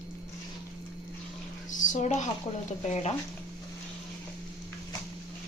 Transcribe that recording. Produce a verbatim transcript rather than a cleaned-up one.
Soda ಹಾಕ್ಕೊಳ್ಳೋದು ಬೇಡ.